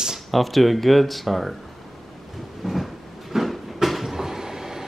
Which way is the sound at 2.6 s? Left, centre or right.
Centre.